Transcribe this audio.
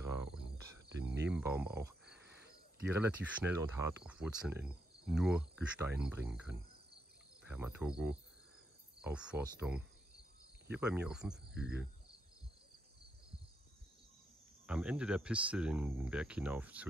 Und den Nebenbaum auch, die relativ schnell und hart auf Wurzeln in nur Gestein bringen können. Permatogo, Aufforstung, hier bei mir auf dem Hügel. Am Ende der Piste den Berg hinauf zu